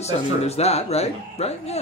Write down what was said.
I mean, there's that, right? Right? Yeah.